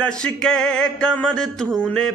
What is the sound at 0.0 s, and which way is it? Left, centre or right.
Mantra, centre.